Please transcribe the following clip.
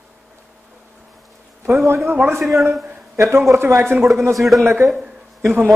അപ്പൊ വായിക്കുന്നത് വളരെ ശരിയാണ്. ഏറ്റവും കുറച്ച് വാക്സിൻ കൊടുക്കുന്ന സ്വീഡനിലൊക്കെ ഇൻഫന്റ്.